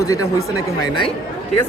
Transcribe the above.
যে এটা হয়েছে নাকি হয় নাই, ঠিক আছে?